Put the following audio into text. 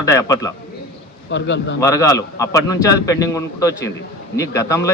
అప్పట్లో వర్గాలు అప్పటి నుంచి అది పెండింగ్ ఉండుకుంటూ వచ్చింది. నీ గతంలో.